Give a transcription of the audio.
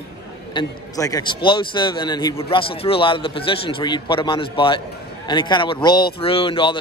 And like explosive, and then he would wrestle through a lot of the positions where you'd put him on his butt, and he kind of would roll through and do all this.